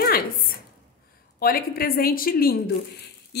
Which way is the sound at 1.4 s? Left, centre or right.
Left.